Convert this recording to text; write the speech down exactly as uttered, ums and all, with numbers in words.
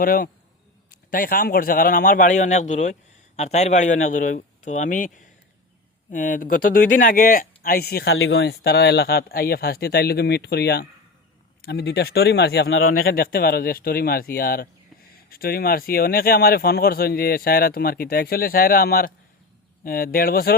পরেও তাই কাম করছে, কারণ আমার বাড়ি অনেক দূর হয় আর তাইর বাড়ি অনেক দূর হয়। তো আমি গত দুই দিন আগে আইছি কালীগঞ্জ তারা এলাকাত, আইয়া ফার্স্টে তাইর লগে মিট করিয়া আমি দুইটা স্টোরি মারছি। আপনারা অনেকে দেখতে পারো যে স্টোরি মারছি। আর স্টোরি মারছি, অনেকে আমারে ফোন করছেন যে সায়রা তোমার কিতা। অ্যাকচুয়ালি সায়রা আমার দেড় বছর।